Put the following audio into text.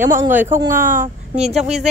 Nếu mọi người không nhìn trong video.